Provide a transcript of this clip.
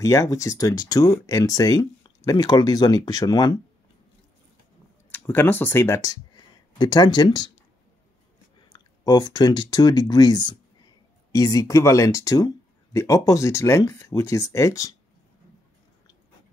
Here, which is 22, and say, let me call this one equation 1. We can also say that the tangent of 22 degrees is equivalent to the opposite length, which is h,